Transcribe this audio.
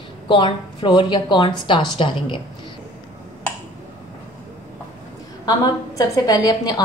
Corn flour या corn starch डालेंगे। हम अब सबसे पहले अपने